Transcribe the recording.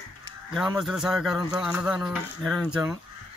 గ్రామస్తుల సహకారంతో అన్నదానం నిర్వహించాము.